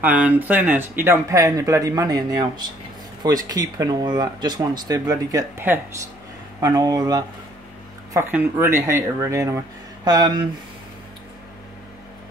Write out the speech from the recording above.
And thing is, he don't pay any bloody money in the house for his keep and all that. Just wants to bloody get pissed and all that. Fucking really hate it, really, anyway.